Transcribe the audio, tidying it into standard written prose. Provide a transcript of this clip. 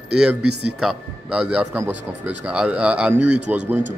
AFBC Cup, that's the African Boxing Confederation. I knew it was going to